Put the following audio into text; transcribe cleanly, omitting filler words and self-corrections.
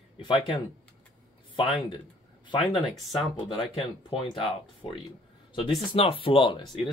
If I can find an example that I can point out for you. So this is not flawless. It